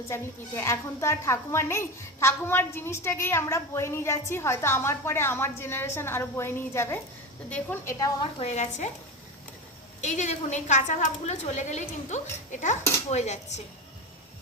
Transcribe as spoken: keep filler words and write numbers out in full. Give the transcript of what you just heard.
চাকলি পিঠে। এখন তো আর ঠাকুমা নেই, ঠাকুমার জিনিসটাকেই আমরা বয়ে নিয়ে যাচ্ছি, হয়তো আমার পরে আমার জেনারেশন আরও বয়ে নিয়ে যাবে। তো দেখুন এটাও আমার হয়ে গেছে। এই যে দেখুন, এই কাঁচা ভাবগুলো চলে গেলেই কিন্তু এটা হয়ে যাচ্ছে।